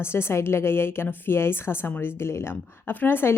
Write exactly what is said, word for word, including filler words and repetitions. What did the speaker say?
Side লাগাইয়া এখানে পিঁয়াজ, কাঁচামরিচ দিলাইলাম। আপনারা চাইলে।